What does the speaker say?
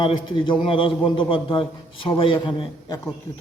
স্ত্রী যমুনা দাস বন্দ্যোপাধ্যায় সবাই এখানে একত্রিত।